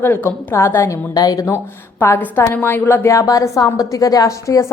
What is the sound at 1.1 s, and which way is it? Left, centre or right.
Speech, left.